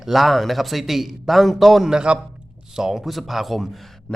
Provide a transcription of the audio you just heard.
ล่างนะครับสถิติตั้งต้นนะครับ 2 พฤษภาคม